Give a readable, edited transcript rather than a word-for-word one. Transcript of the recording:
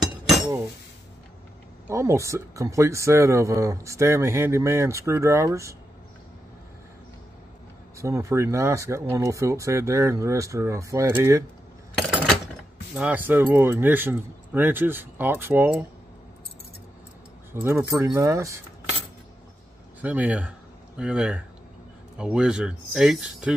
Oh, almost complete set of Stanley Handyman screwdrivers. Some are pretty nice. Got one little Phillips head there and the rest are a flat head. Nice set of little ignition wrenches, Oxwall. So them are pretty nice. Sent me a, look at there, a Wizard H2.